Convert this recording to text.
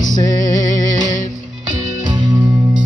Said.